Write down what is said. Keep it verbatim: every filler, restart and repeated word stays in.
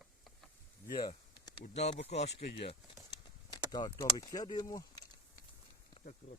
Є. Одна баклажка є. Так, то викидаємо. Так, коротше.